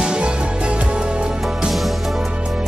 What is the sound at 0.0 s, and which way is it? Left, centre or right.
Music, right.